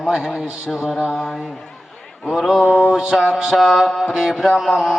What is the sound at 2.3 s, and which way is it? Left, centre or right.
Speech, centre.